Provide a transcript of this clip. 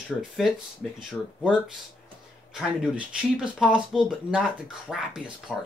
Sure it fits, making sure it works, trying to do it as cheap as possible, but not the crappiest part.